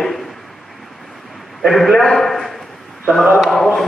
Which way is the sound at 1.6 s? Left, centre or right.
Centre.